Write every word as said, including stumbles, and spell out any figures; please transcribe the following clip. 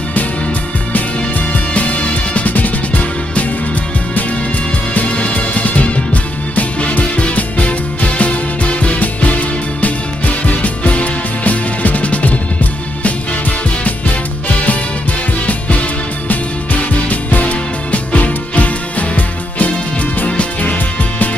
(no speech)